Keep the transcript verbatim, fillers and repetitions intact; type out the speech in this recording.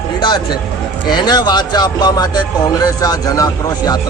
પીડા છે, એને વાચા આપવા માટે કોંગ્રેસે આ જનાક્રોશ યાત્રા.